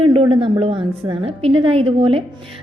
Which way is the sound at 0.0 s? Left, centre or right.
Right.